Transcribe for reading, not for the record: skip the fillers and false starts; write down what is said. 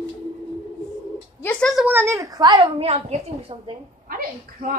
Just says the one that nearly cried over me not gifting you something. I didn't cry.